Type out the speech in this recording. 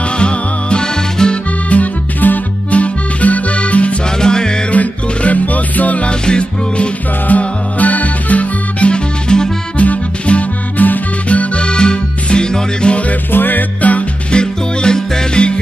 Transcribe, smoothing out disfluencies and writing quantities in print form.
Salamero en tu reposo las disfruta. Sinónimo de poeta, virtud de inteligencia.